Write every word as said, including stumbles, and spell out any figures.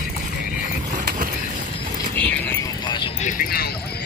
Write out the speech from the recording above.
Siya na yung pasok. Stepping out.